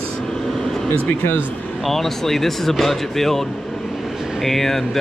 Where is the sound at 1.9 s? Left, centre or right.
Centre.